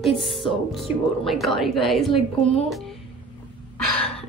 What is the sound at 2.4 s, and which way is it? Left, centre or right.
Speech, left.